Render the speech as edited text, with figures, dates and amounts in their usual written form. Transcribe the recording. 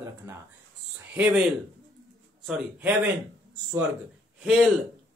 रखना। Havells, sorry haven स्वर्ग, hello.